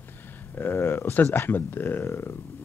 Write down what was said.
أستاذ أحمد.